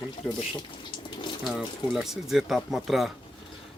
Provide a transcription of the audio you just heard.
প্রিয় দর্শক, ফুল আসছে। যে তাপমাত্রা।